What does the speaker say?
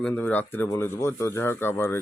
কিন্তু আমি রাত্রে বলে দেবো। তো যাই হোক, আবার।